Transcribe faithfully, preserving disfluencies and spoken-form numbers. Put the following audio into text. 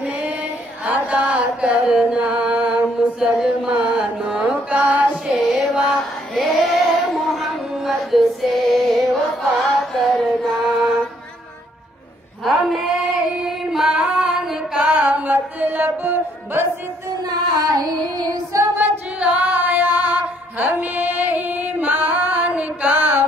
में अदा करना। मुसलमानों का शेवा है मोहम्मद से वफा करना। हमें ईमान का मतलब बस इतना ही समझ आया, हमें ईमान का।